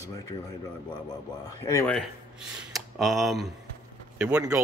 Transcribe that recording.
Blah, blah, blah. Anyway, it wouldn't go